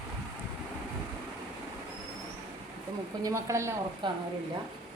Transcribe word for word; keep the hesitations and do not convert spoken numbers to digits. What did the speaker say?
ഇപ്പം കുഞ്ഞുമക്കളെല്ലാം ഉറക്കമാണ്, ആരുമില്ല.